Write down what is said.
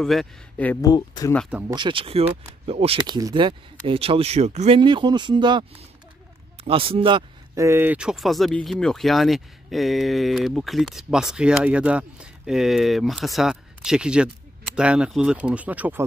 Ve bu tırnaktan boşa çıkıyor ve o şekilde çalışıyor. Güvenliği konusunda aslında çok fazla bilgim yok. Yani bu kilit baskıya ya da makasa, çekice dayanıklılığı konusunda çok fazla.